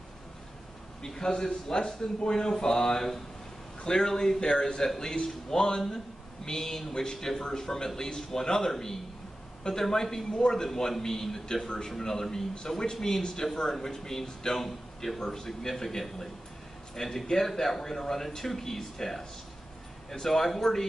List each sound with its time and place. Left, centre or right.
1.0 s speech: centre
4.4 s speech: left
4.8 s speech: centre